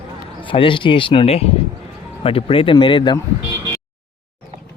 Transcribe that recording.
Suggest చేసినుండే. But ఇప్పుడైతే మెరేద్దాం.